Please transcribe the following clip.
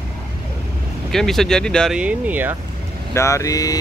Mungkin bisa jadi dari ini ya, dari